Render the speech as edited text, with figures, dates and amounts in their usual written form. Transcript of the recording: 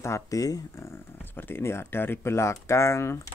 Tadi. Nah, seperti ini ya, dari belakang.